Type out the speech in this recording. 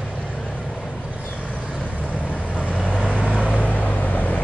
(no speech)